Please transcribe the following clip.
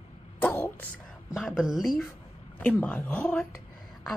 thoughts, my belief in my heart. I